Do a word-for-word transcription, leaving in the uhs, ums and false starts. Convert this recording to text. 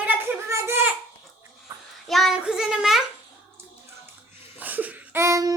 Rakibime de, yani kuzenime em,